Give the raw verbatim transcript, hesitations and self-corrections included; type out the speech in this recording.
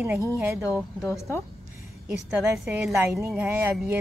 नहीं है दो दोस्तों, इस तरह से लाइनिंग है। अब ये।